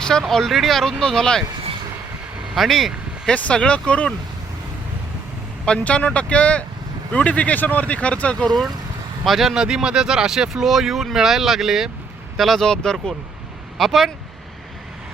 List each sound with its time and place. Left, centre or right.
0.0 s speech: centre
2.6 s speech: centre
3.5 s speech: left
5.8 s speech: left
9.2 s speech: centre
12.4 s speech: centre
13.7 s speech: centre